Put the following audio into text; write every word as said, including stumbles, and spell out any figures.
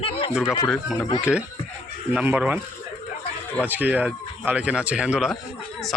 দুর্গাপুরের মানে বুকে নাম্বার ওয়ান। তো আজকে আর- আর এখানে আছে হ্যান্দোলা।